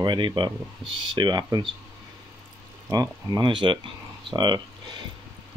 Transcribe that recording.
Already, but we'll see what happens. Well, I managed it. So.